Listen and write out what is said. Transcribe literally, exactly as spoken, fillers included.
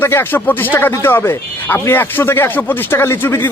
থেকে একশো পঁচিশ টাকা দিতে হবে। আপনি একশো থেকে একশো পঁচিশ টাকা লিচু বিক্রি।